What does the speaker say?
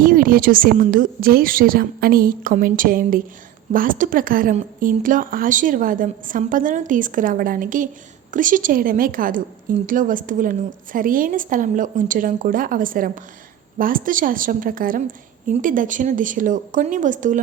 ఈ వీడియో చూసే ముందు జై శ్రీరామ్ అని కామెంట్ చేయండి. వాస్తు ప్రకారం ఇంట్లో ఆశీర్వాదం, సంపదను తీసుకురావడానికి కృషి చేయడమే కాదు, ఇంట్లో వస్తువులను సరియైన స్థలంలో ఉంచడం కూడా అవసరం. వాస్తుశాస్త్రం ప్రకారం ఇంటి దక్షిణ దిశలో కొన్ని వస్తువులను.